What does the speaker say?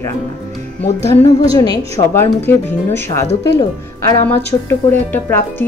রান্না। মধ্যাহ্নভোজনে সবার মুখে ভিন্ন স্বাদও পেল, আর আমার ছোট্ট করে একটা প্রাপ্তি।